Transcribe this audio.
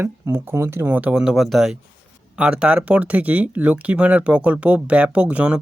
মুখ্যমন্ত্রী মমতা বন্দ্যোপাধ্যায়। আর তারপর থেকেই লক্ষ্মী ভাণ্ডার প্রকল্প ব্যাপক।